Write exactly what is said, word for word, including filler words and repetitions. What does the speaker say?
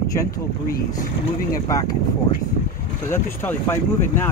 Gentle breeze, moving it back and forth. So that just tell you, if I move it now,